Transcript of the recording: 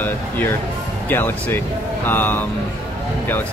Your Galaxy.